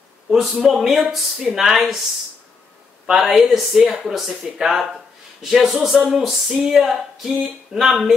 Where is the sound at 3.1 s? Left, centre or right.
Centre.